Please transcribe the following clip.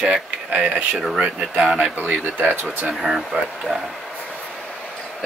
Check. I should have written it down. I believe that that's what's in her, but.